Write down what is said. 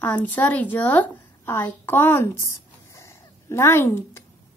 Answer is icons. Ninth.